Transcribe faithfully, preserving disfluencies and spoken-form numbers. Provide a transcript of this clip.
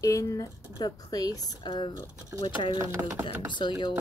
in the place of which I removed them. So you'll